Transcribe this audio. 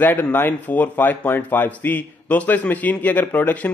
Z945.5C। दोस्तों इस मशीन की अगर प्रोडक्शन